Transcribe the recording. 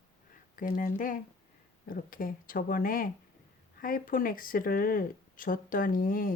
그랬는데 이렇게 저번에 하이포넥스를 줬더니